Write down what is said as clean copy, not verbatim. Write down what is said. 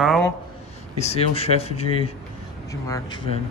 E ser um chefe de marketing, velho.